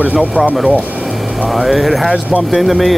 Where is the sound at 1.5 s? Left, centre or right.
Centre.